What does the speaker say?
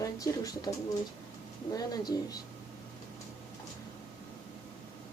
Гарантирую, что так будет, но я надеюсь.